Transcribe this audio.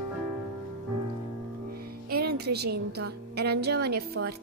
Erano 300, erano giovani e forti.